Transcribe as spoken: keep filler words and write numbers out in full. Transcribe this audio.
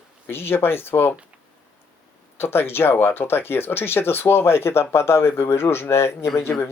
Widzicie Państwo, to tak działa, to tak jest. Oczywiście te słowa, jakie tam padały, były różne, nie będziemy w